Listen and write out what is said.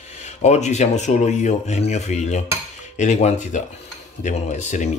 Oggi siamo solo io e mio figlio e le quantità devono essere minime.